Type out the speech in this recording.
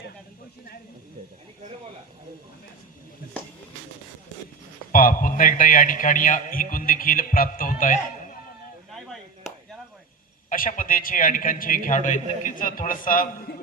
पहा, पुन्हा एकदा या ठिकाणी ही गुण देखील प्राप्त होत आहेत. अशा पद्धतीचे या ठिकाणचे खेळाडू आहेत. नक्कीच थोडासा.